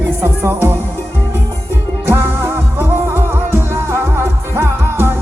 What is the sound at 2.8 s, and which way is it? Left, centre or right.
Music, right.